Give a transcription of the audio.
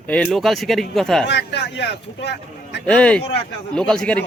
এই লোকাল শিকারি কি কথা? এই লোকাল শিকারি।